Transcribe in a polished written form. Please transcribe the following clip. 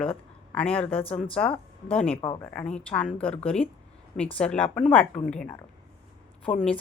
आणि अर्धा चमचा धने पावडर आणि छान गरगरीत मिक्सरला आपण वाटून घेणार आहोत. फोडणीचा.